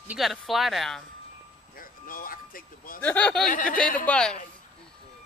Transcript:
You gotta fly down. Yeah, no, I can take the bus. You can take the bus.